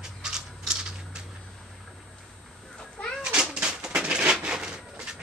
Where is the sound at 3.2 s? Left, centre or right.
Centre.